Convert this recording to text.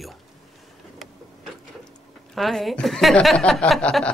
Hi.